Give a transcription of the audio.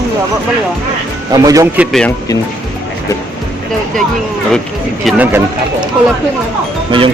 เหลือบ่เหลือ เอามายงคิดไปยังกิน เดี๋ยวยิง เอากินนั่นกัน คนละครึ่งนะ มายง